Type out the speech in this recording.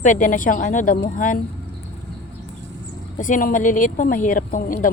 Pwede na siyang ano, damuhan. Kasi nung maliliit pa, mahirap tong.